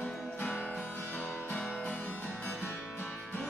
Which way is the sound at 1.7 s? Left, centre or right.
Left.